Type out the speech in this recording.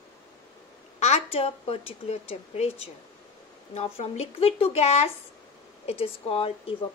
at a particular temperature. Now from liquid to gas, it is called